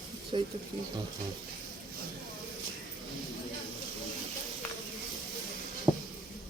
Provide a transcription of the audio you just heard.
Цей такий. Ага.